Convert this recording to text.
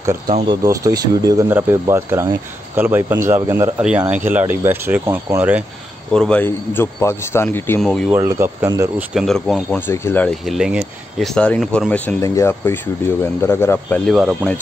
करता हूं। तो दोस्तों इस वीडियो के अंदर आप बात करांगे कल भाई पंजाब के अंदर हरियाणा के खिलाड़ी बेस्ट रहे कौन कौन रहे और भाई जो पाकिस्तान की टीम होगी वर्ल्ड कप के अंदर उसके अंदर कौन कौन से खिलाड़ी खेलेंगे, ये सारी इन्फॉर्मेशन देंगे आपको इस वीडियो के अंदर। अगर आप पहली बार अपने